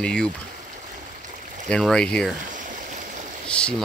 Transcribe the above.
The Yoop. And right here. See my